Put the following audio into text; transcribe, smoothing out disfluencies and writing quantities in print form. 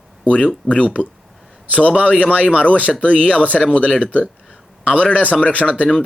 ഒരു ഗ്രൂപ്പ്. സ്വാഭാവികമായി മറുവശത്ത് ഈ അവസരം മുതലെടുത്ത് അവരുടെ സംരക്ഷണത്തിനും.